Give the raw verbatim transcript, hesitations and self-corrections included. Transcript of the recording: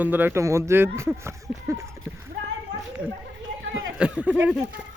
সুন্দর একটা মসজিদ।